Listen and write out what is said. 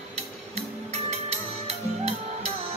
(no speech)